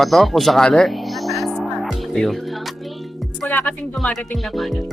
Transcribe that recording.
Pa to kung sakali? Mataas pa. Ayun. Wala kasing dumarating na palad.